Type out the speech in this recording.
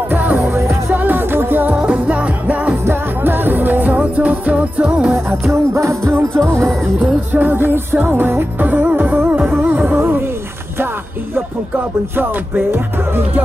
왜 잘나보여 나나나나는 왜 도도도도 왜 아둥바둥 또 왜 이리저리 저왜 우린 다 이어폰 꼽은 좀비.